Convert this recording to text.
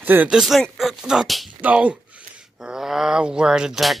This thing, no! Where did that